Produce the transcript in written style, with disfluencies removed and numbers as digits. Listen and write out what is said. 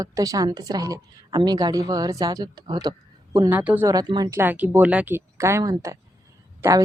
फक्त शांतच राहिले. आम्ही गाडीवर जात होतो. पुन्हा तो जोरात म्हटला की बोला की, काय म्हणताय? त्यावेळी.